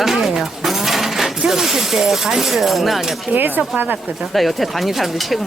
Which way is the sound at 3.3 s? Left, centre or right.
Right.